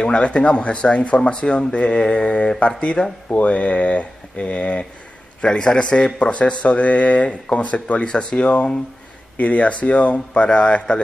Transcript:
Una vez tengamos esa información de partida, pues realizar ese proceso de conceptualización, ideación para